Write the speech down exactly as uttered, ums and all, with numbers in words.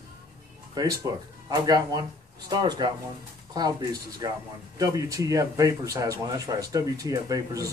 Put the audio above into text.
Facebook. I've got one. Star's got one. Cloud Beast has got one. W T F Vapors has one. That's right. It's W T F Vapors.